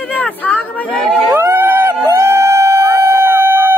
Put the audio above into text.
শাক।